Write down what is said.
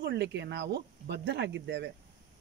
ನಾವು ಬದ್ಧರಾಗಿದ್ದೇವೆ.